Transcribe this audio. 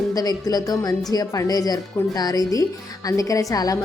సొంత వ్యక్తులతో మంచిగా పండుగ జరుపుకుంటారు ఇది. అందుకనే చాలా.